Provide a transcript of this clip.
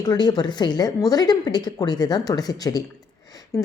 வரிசையில் முதலிடம் பிடிக்கக்கூடியது தான் துளசி செடி. இந்த